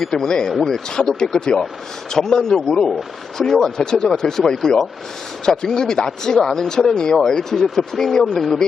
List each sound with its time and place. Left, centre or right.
0.0 s speech: centre
7.5 s speech: centre